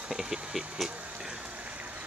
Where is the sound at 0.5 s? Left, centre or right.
Centre.